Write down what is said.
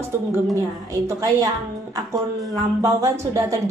Kostum gemnya. Itu kan yang akun lampau kan sudah.